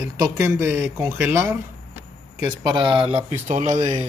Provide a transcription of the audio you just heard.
El token de congelar, que es para la pistola de